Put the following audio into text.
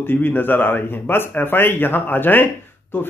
होती हुई नजर आ रही हैं। बस FII यहाँ आ जाएं तो।